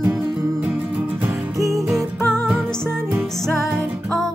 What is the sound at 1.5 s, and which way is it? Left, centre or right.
Music, right.